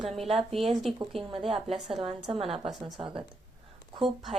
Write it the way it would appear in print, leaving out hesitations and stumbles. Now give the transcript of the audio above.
Pramila PhD कुकिंगमध्ये आपल्या सर्वांचं मनापासून स्वागत. खूप.